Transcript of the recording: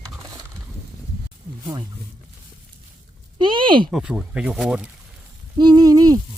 ห้อย นี่ โอ้ พูนไปอยู่โคน นี่ นี่ นี่